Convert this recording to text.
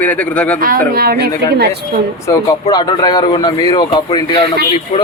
మీరైతే కృతజ్ఞత ఇస్తారు. అవును, ఆవిడని ఎప్పటికీ మర్చిపోను. సో ఒకప్పుడు ఆటో డ్రైవర్ ఉన్న మీరు, ఒకప్పుడు ఇంటిగా ఉన్న మీరు, ఇప్పుడు.